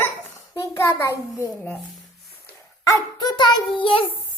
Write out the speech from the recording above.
Nie gadaj tyle. A tutaj jest.